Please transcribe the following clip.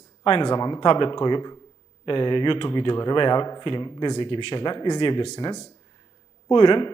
Aynı zamanda tablet koyup YouTube videoları veya film, dizi gibi şeyler izleyebilirsiniz. Bu ürün.